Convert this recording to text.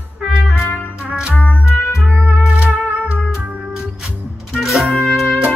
(no speech)